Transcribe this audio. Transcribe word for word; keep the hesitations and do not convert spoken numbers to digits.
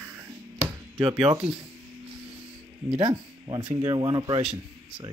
Do up your ocky, and you're done. One finger, one operation. So.